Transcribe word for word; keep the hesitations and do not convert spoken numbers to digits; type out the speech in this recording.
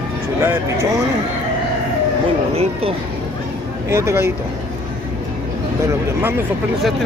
Chulada de pichones, muy bonito. Este gallito. Pero lo que más me sorprende es este.